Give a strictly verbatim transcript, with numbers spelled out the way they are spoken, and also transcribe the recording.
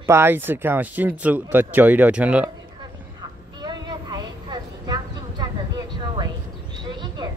八一次开往新竹的九一六全乐。第二月台 A 侧即将进站的列车为十一点。